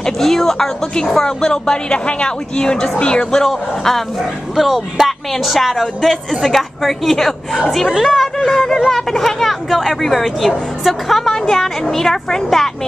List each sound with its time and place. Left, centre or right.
0.0 s a woman's voice: centre
4.6 s a woman's voice: centre